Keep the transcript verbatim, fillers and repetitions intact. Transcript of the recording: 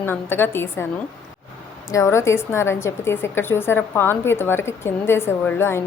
అంతగా తీశాను. ఎవరో తీస్తున్నారని చెప్పి తీసి ఇక్కడ చూసారా, పాన్ పీత వరకు కింద వేసేవాళ్ళు ఆయన.